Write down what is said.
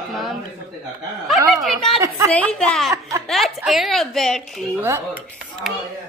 Mom. How could you not say that? That's Arabic. What?